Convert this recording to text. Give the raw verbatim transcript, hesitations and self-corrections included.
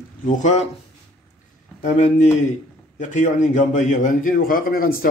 لوخا أماني يقيو عني نقام باهي غانيتين لوخا قمي غنستا.